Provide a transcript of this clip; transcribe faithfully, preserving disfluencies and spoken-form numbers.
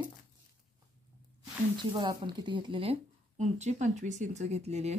उंची बघा आपण किती घेतलेली आहे, उंची पंचवीस इंच घेतलेली आहे.